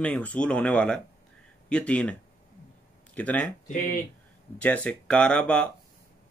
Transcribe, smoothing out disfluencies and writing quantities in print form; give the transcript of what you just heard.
में हुसूल होने वाला है, ये तीन है। कितने हैं? तीन। जैसे काराबा।